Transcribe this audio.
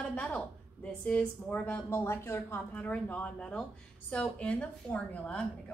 A metal. This is more of a molecular compound or a nonmetal. So in the formula, I'm going to go